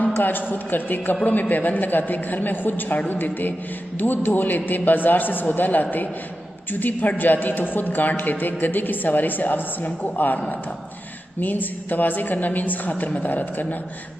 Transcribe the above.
काज खुद करते, कपड़ों में पैबंद लगाते, घर में खुद झाड़ू देते, दूध धो लेते, बाजार से सौदा लाते, जूती फट जाती तो खुद गांठ लेते, गधे की सवारी से आप वसल्लम को आर ना था। मीन्स तवाज़े करना मीन्स खातिर मदारत करना।